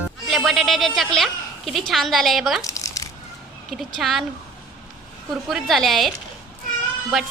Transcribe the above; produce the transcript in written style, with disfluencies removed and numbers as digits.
आपल्या बटाट्याच्या चकल्या किती छान झाल्या आहे बघा, किती छान कुरकुरीत झाल्या आहेत.